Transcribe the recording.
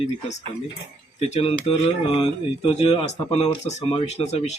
विकास कामे. त्याच्यानंतर इथं जे आस्थापनावरचा समावेशनाचा विषय.